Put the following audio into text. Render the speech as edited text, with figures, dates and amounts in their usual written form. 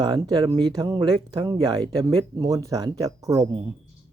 ารจะมีทั้งเล็กทั้งใหญ่แต่เม็ดมวลสารจะกลม